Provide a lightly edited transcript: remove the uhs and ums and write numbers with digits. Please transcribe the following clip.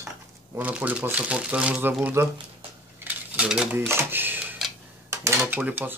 Monopoly pasaportlarımız da burada. Böyle değişik Monopoly.